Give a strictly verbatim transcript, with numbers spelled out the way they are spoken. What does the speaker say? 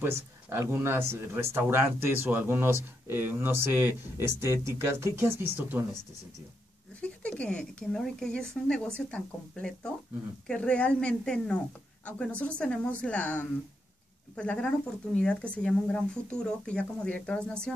Pues algunos restaurantes o algunos, eh, no sé, estéticas? ¿Qué, qué has visto tú en este sentido? Fíjate que, que Mary Kay es un negocio tan completo uh-huh. que realmente no. Aunque nosotros tenemos la, pues la gran oportunidad que se llama Un Gran Futuro, que ya como directoras nacionales,